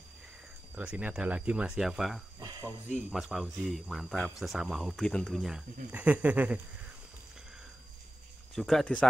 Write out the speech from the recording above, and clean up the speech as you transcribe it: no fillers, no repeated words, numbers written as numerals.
Terus ini ada lagi Mas siapa? Mas Fauzi. Mas Fauzi, mantap, sesama hobi tentunya. Juga di